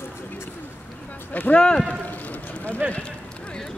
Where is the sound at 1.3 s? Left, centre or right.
Left.